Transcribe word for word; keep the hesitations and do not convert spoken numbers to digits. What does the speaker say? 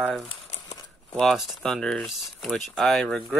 Lost Thunders, which I regret.